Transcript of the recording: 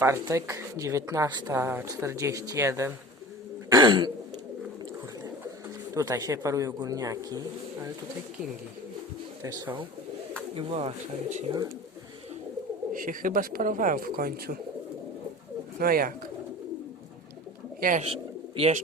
Czwartek, 19:41. Kurde. Tutaj się parują górniaki, ale tutaj kingi też są. I woła samica się chyba sparowały w końcu. No jak? Jeszcze.